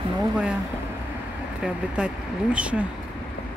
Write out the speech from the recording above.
Новое, приобретать лучше.